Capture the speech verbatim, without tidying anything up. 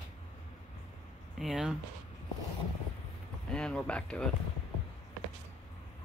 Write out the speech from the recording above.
Yeah. And we're back to it.